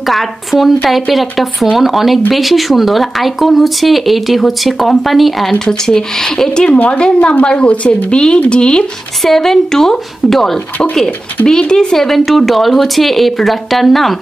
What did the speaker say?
Cut phone টাইপের একটা phone, অনেক বেশি সুন্দর। আইকন হচ্ছে এটি হচ্ছে কোম্পানি অ্যান্ড হচ্ছে এটির মডেল নাম্বার হচ্ছে BD72 doll. Okay, BD72 doll হচ্ছে এই প্রোডাক্টটার নাম।